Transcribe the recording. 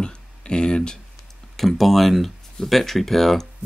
and combine the battery power